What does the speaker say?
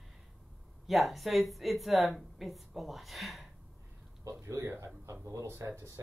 Yeah, so it's a lot. Well, Julia, I'm a little sad to say.